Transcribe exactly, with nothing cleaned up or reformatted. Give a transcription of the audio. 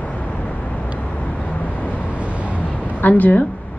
안 줘요?